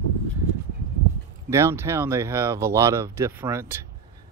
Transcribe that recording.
Downtown they have a lot of different